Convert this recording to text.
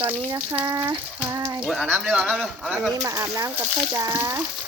ตอนนี้นะคะไป โอ้ยอาบน้ำเร็วอาบน้ำเร็วอาบ วัน น้ำเร็ว นี้มาอาบน้ำกับพ่อจ๋า